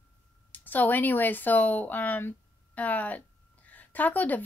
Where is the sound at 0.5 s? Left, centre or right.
Left.